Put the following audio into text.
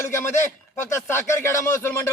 तालुक्यामध्ये फक्त साखरखेडा महसूल मंडळ.